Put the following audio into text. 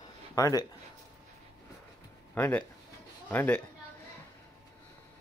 Find it. Find it. Find it.